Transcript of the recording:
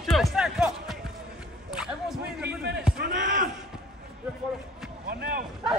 Everyone's waiting in the middle. 1-0.